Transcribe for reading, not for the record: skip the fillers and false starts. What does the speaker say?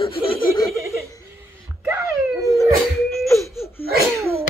Go.